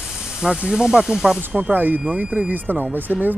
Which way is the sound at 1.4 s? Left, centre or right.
Right.